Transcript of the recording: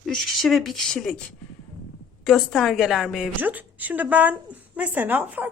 3 kişi ve 1 kişilik göstergeler mevcut. Şimdi ben mesela farklı